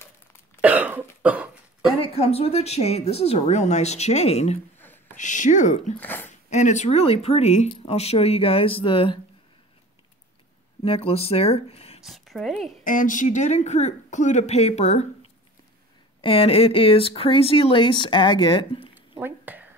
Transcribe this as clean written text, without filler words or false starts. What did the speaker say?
And it comes with a chain. This is a real nice chain. Shoot. And it's really pretty. I'll show you guys the necklace there. It's pretty. And she did include a paper. And it is Crazy Lace Agate. Link.